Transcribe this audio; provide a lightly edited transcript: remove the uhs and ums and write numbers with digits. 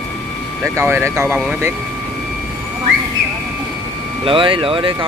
Để coi bông mới biết. Lựa đi coi.